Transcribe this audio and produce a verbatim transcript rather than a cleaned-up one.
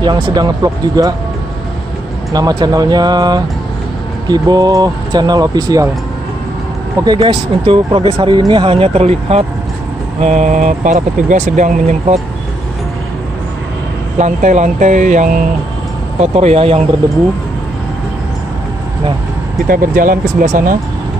Yang sedang ngevlog juga. Nama channelnya Kibo Channel Official. Oke guys, untuk progres hari ini hanya terlihat eh, para petugas sedang menyemprot lantai-lantai yang kotor ya, yang berdebu. Nah, kita berjalan ke sebelah sana.